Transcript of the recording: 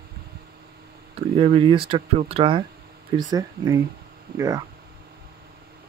तो ये अभी रीस्टार्ट पे उतरा है, फिर से नहीं गया।